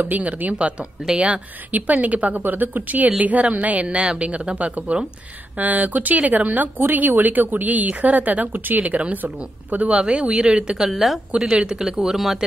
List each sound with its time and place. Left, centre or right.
0.0 s a woman's voice: right
1.7 s a woman's voice: right
2.4 s a woman's voice: right
3.8 s speech: right
5.6 s speech: right
6.8 s speech: right
9.8 s speech: right
10.8 s speech: centre
11.5 s speech: right
12.1 s speech: centre